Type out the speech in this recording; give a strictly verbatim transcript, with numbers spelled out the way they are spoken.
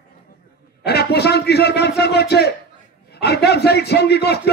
একটা প্রশান্ত কিশোর ব্যবসা করছে, আর ব্যবসায়িক সঙ্গী গোষ্ঠী।